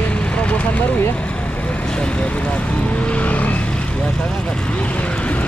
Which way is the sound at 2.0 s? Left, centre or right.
Left.